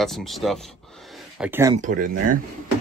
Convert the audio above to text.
Got some stuff I can put in there.